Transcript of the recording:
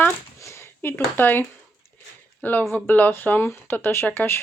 I tutaj Love Blossom, to też jakaś.